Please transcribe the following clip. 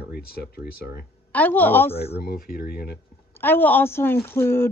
Read step 3, sorry. I was right, remove heater unit. I will also include